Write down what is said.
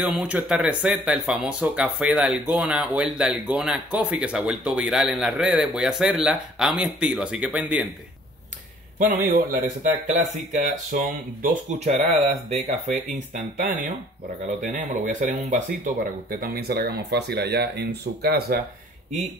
Mucho esta receta, el famoso café Dalgona o el Dalgona Coffee, que se ha vuelto viral en las redes. Voy a hacerla a mi estilo, así que pendiente. Bueno amigos, la receta clásica son 2 cucharadas de café instantáneo. Por acá lo tenemos, lo voy a hacer en un vasito para que usted también se la haga más fácil allá en su casa. Y